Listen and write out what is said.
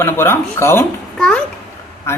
பண்ண போறோம்? Count. Count.